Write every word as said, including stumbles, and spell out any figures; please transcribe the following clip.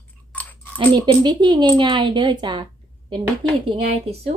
อันนี้เป็นวิธีง่ายๆเด้อจ้ะเป็นวิธีที่ง่ายที่สุด